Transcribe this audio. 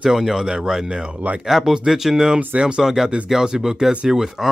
Telling y'all that right now. Like, Apple's ditching them. Samsung got this Galaxy Book S here with